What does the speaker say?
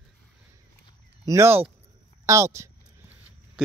No. Out.